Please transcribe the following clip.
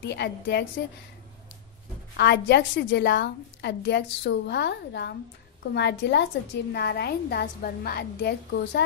अध्यक्ष जिला अध्यक्ष शोभा राम कुमार, जिला सचिव नारायण दास वर्मा, अध्यक्ष कोसा।